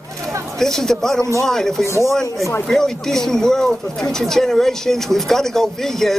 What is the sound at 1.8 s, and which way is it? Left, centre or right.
Speech, left.